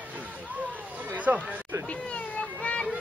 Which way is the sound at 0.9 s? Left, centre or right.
Right.